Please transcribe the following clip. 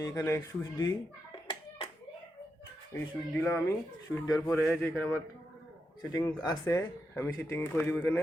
এখানে সুইচ দিই, এই সুইচ দিলাম আমি। সুইচ দেওয়ার পরে যে এখানে আমার সেটিং আছে, আমি সেটিং করে দিব এখানে।